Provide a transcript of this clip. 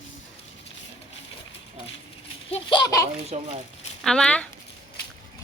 บอกท่านผู้ชมหน่อย เอามา